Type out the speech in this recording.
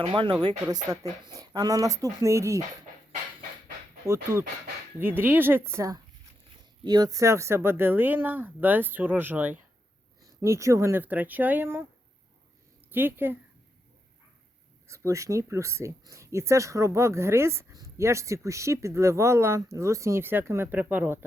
Нормально використати. А на наступний рік отут відріжеться, і оця вся баделина дасть урожай. Нічого не втрачаємо, тільки сплошні плюси. І це ж хробак гриз, я ж ці кущі підливала з осені всякими препаратами.